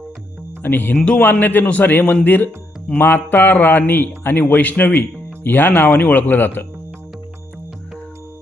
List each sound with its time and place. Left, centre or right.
0.6 s a man's voice: left
0.9 s a man's voice: centre
1.2 s a man's voice: left